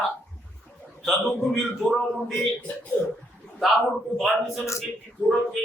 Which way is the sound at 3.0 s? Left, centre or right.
Left.